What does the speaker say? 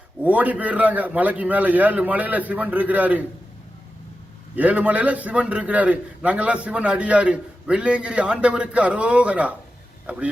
ஓடி போயிடுறாங்க மலைக்கு மேல. 7 மலையில சிவன் இருக்கிறாரு, 7 மலையில சிவன் இருக்கிறாரு. நாங்கெல்லாம் சிவன் அடியாரு. வெள்ளியங்கிரி ஆண்டவருக்கு அரோகரா. அப்படி.